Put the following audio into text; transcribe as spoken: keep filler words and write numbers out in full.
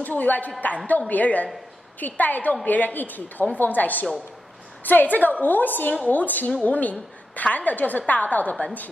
出于外，去感动别人，去带动别人，一体同风在修。所以这个无形无情无名，谈的就是大道的本体。